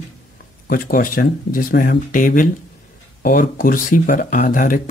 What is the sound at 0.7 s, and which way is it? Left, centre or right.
Speech, left.